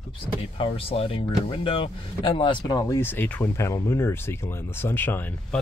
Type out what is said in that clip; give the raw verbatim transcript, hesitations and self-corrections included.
Oops, a power sliding rear window, and last but not least, a twin panel moonroof so you can land the sunshine. But